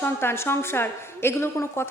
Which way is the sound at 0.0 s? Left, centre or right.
Left.